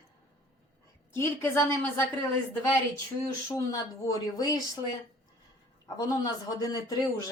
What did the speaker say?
Тільки за ними закрились двері, чую шум на дворі. Вийшли, а воно в нас години 3 вже.